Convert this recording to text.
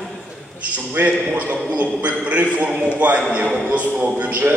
Щоб можна було би при формуванні обласного бюджету.